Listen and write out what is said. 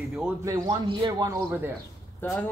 You only play one here, one over there. The other